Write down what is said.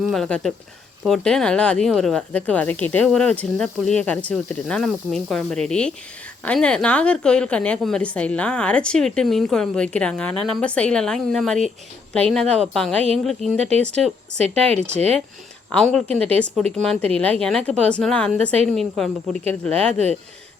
மிளகாத்தூள் போட்டு நல்லா அதையும் ஒரு வதக்கு வதக்கிட்டு ஊற வச்சுருந்தா புளியை கரைச்சி ஊற்றிட்டுனா நமக்கு மீன் குழம்பு ரெடி. அந்த நாகர்கோவில் கன்னியாகுமரி சைட்லாம் அரைச்சி விட்டு மீன் குழம்பு வைக்கிறாங்க. ஆனால் நம்ம சைட்லலாம் இந்த மாதிரி ப்ளைனாக தான் வைப்பாங்க. எங்களுக்கு இந்த டேஸ்ட்டு செட் ஆகிடுச்சு. அவங்களுக்கு இந்த டேஸ்ட் பிடிக்குமான்னு தெரியல. எனக்கு பர்சனலாக அந்த சைடு மீன் குழம்பு பிடிக்கிறதில்ல. அது.